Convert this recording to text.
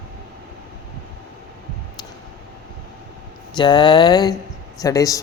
Jai.